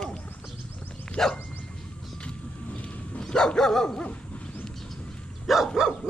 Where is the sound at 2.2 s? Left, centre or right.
Left.